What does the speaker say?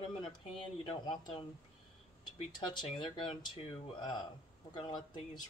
Put them in a pan. You don't want them to be touching. We're going to let these